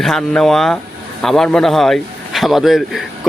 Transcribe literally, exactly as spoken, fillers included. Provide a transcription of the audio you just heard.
ঘ্রাণ নেওয়া আমার মনে হয় আমাদের।